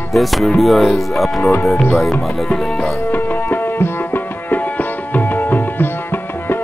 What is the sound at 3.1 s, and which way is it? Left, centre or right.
Music, left.